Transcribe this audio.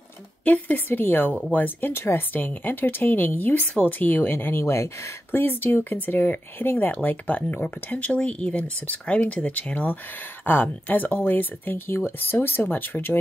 If this video was interesting, entertaining, useful to you in any way, please do consider hitting that like button or potentially even subscribing to the channel. As always, thank you so, so much for joining.